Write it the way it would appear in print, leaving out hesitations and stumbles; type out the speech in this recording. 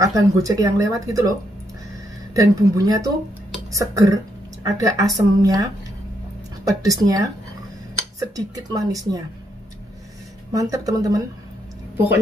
Abang Gojek yang lewat gitu loh. Dan bumbunya tuh seger, ada asemnya, pedesnya, sedikit manisnya. Mantap teman-teman. Pokoknya.